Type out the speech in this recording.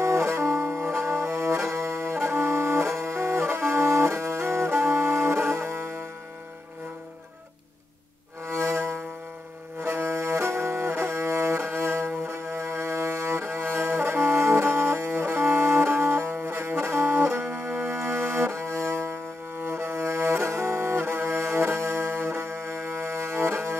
(no speech)